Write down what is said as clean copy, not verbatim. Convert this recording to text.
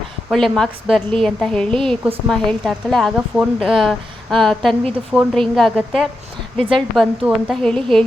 ಒಳ್ಳೆ ಮಾರ್ಕ್ಸ್ ಬರಲಿ ಅಂತ ಹೇಳಿ ಕುಸುಮ ಹೇಳ್ತಾ ಇರ್ತಾಳೆ. ಆಗ ತನ್ವಿದು ಫೋನ್ ರಿಂಗ್ ಆಗುತ್ತೆ. ರಿಸಲ್ಟ್ ಬಂತು ಅಂತ ಹೇಳಿ.